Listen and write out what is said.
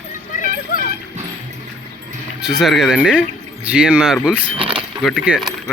చూసారు కదండి, GNR bulls గొట్టికే.